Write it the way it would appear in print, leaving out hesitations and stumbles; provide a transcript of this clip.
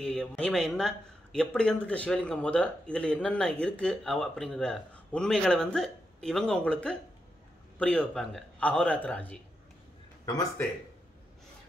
மகிமை என்ன, எப்படி இருந்தது சிவலிங்கம் இதில் என்னென்ன இருக்குது அப்படிங்கிற உண்மைகளை வந்து இவங்க உங்களுக்கு புரிய வைப்பாங்க. அகோராத்ராஜி. Namaste.